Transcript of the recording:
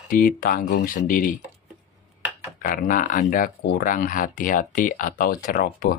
Ditanggung sendiri karena Anda kurang hati-hati atau ceroboh.